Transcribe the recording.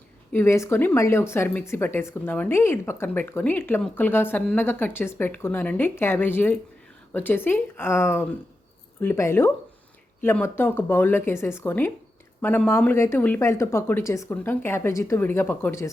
ఇవి వేసుకొని మళ్ళీ ఒకసారి మిక్సీ పెట్టేసుకుందామండి. ఇది పక్కన పెట్టుకొని ఇట్లా ముక్కలుగా సన్నగా కట్ చేసి పెట్టుకున్నానండి. క్యాబేజీ వచ్చేసి ఉల్లిపాయలు ఇలా మొత్తం ఒక బౌల్లోకి వేసేసుకొని, మనం మామూలుగా అయితే ఉల్లిపాయలతో పకోడీ చేసుకుంటాం, క్యాబేజీతో విడిగా పకోడీ చేసుకుంటాం.